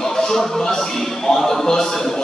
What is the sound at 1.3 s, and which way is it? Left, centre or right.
Speech, centre.